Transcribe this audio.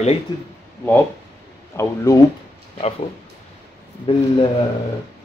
Dilated lobe أو lobe عفوا. بال.